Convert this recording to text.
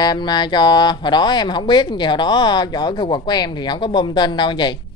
Em cho hồi đó em không biết gì, hồi đó ở khu vực của em thì không có bom tin đâu anh chị.